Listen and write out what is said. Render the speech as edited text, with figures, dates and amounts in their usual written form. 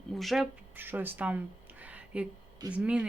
Вже щось там, як зміни.